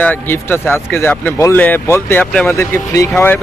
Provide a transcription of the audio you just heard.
Gift আছে আজকে, যে আপনি বলতে আপনি আমাদেরকে ফ্রি খাওয়াবেন।